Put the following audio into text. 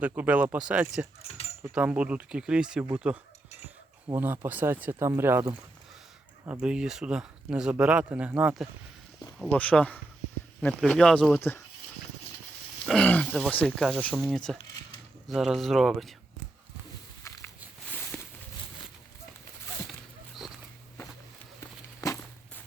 Де кобила пасеться, то там будуть такі крісті, бо то вона пасеться там рядом. Аби її сюди не забирати, не гнати, лоша не прив'язувати. Та Василь каже, що мені це зараз зробить.